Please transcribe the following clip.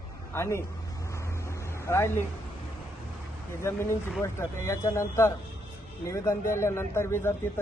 आणि राहिली ही जमिनीची गोष्ट, तर याच्यानंतर निवेदन दिल्यानंतर बी जर तिथं.